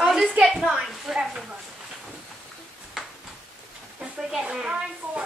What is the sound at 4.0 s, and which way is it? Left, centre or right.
Speech, centre.